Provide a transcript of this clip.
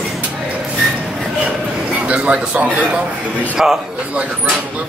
That's like a soft lip balm? Huh? That's like a gravel lip.